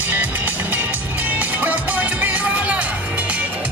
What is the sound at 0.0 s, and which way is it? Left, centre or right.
Music, right.